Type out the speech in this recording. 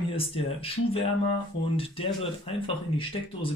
Hier ist der Schuhwärmer und der wird einfach in die Steckdose